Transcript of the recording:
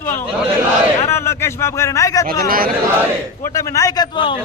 నారా లోకేష్ బాబు గారి నాయకత్వం, కూటమి నాయకత్వం.